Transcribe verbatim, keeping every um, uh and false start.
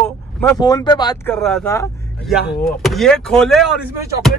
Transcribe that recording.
मैं फोन पे बात कर रहा था या ये खोले और इसमें चॉकलेट।